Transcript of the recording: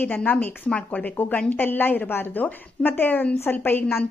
ಇದನ್ನು ಮಿಕ್ಸ್ ಮಾಡ್ಕೊಳ್ಬೇಕು, ಗಂಟೆಲ್ಲ ಇರಬಾರ್ದು. ಮತ್ತು ಒಂದು ಸ್ವಲ್ಪ ಈಗ ನಾನು